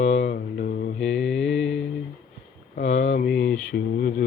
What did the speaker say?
হে, আমি শুধু।